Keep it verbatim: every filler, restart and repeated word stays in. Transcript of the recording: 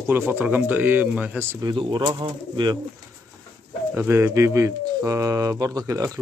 كل فترة جامدة إيه ما يحس بهدوء وراحة بياكل بي- بيبيض. فبرضك الأكل.